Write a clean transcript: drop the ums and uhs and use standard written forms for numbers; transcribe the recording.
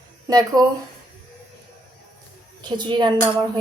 দেখো খিচুড়ি রান্না আমার হয়ে।